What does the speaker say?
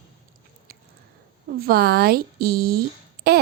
YES.